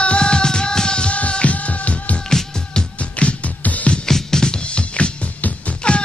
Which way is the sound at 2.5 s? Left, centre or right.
Left.